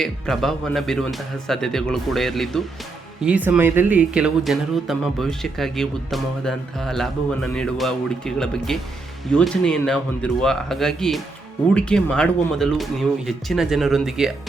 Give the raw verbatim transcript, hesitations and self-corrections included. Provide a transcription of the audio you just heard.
ಪ್ರಭಾವವನ್ನು ಬೀರುವಂತಹ ಸಾಧ್ಯತೆಗಳು ಕೂಡ ಇರಲಿದ್ದು, ಈ ಸಮಯದಲ್ಲಿ ಕೆಲವು ಜನರು ತಮ್ಮ ಭವಿಷ್ಯಕ್ಕಾಗಿ ಉತ್ತಮವಾದಂತಹ ಲಾಭವನ್ನು ನೀಡುವ ಹೂಡಿಕೆಗಳ ಬಗ್ಗೆ ಯೋಚನೆಯನ್ನು ಹೊಂದಿರುವ, ಹಾಗಾಗಿ ಹೂಡಿಕೆ ಮಾಡುವ ಮೊದಲು ನೀವು ಹೆಚ್ಚಿನ ಜನರೊಂದಿಗೆ.